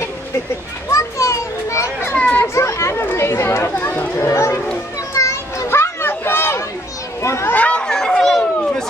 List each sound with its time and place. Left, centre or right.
0.8 s children playing: left
3.2 s chatter: left
4.3 s children playing: left
7.2 s children playing: left
7.5 s chatter: left
7.8 s a sound: centre